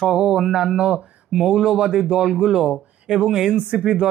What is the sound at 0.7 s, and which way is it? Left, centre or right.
Speech, right.